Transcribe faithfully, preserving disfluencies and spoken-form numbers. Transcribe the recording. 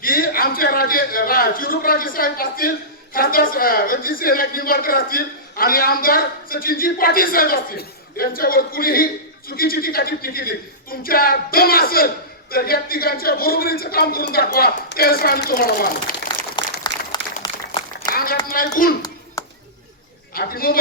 की आमच्या राजे रा- चिरूप राजे साहेब असतील, खासदार अं, रणजितसिंह नाईक निंबाळकर असतील आणि आमदार सचिनजी पाटील साहेब असतील, यांच्यावर कुणीही चुकीची टीका टिप्पणी केली, तुमच्या दम असेल तर या तिघांच्या बरोबरीचं काम करून दाखवा, त्यावेळेस आम्ही तुम्हाला मानू. अंगात नाही गुण आणि.